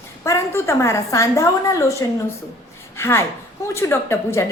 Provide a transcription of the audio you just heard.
પરંતુ તમારા સાંધાઓના લોશનનું શું? હાય, હું છું ડૉક્ટર પૂજા.